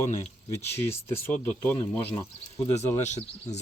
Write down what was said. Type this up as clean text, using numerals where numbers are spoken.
Від 600 до тони можна буде залежати.